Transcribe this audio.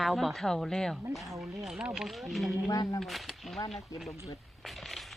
าวบ่ มันเฒ่าแล้ว มันเฒ่าแล้ว ลาวบ่กิน มื้อวานเราเก็บบ่เบิด